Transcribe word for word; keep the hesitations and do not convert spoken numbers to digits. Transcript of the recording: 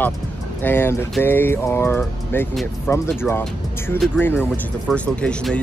And they are making it from the drop to the green room, which is the first location they